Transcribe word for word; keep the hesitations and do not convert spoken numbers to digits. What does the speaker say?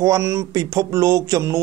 ព័ន្ធពិភពលោកចំនួន។